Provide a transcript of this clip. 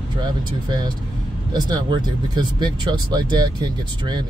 Driving too fast. That's not worth it because big trucks like that can get stranded.